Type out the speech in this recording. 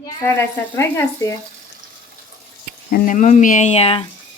7:30 વાગ્યા છે અને મમ્મી અહીંયા.